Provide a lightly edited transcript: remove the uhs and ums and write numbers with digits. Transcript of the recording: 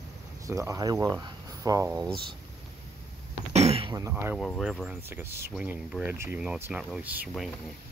So the Iowa Falls, on the Iowa River, and it's like a swinging bridge, even though it's not really swinging.